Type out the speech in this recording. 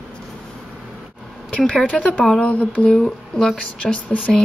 Compared to the bottle, the blue looks just the same.